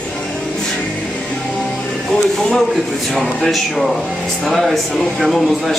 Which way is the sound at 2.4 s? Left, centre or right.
Centre.